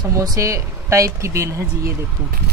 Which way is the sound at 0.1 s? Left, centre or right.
Right.